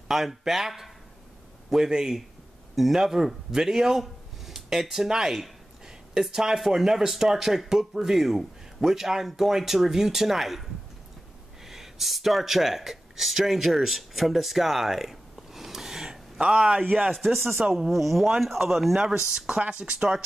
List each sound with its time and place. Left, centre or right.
0.1 s a man's voice: centre
16.8 s speech: right
17.1 s speech: centre
17.6 s speech: centre
17.9 s speech: centre
19.0 s speech: centre